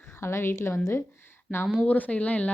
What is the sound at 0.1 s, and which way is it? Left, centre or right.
Speech, left.